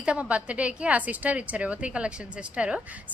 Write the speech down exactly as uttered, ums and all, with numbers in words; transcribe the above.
తమ బర్త్డేకి ఆ సిస్టర్ ఇచ్చారు, యువతి కలెక్షన్ సిస్టర్.